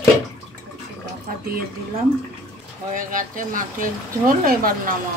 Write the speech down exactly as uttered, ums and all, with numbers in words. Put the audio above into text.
ঢাকা দিয়ে দিলাম। হয়ে গেছে মাছের ঝোল, এবার নামাবো।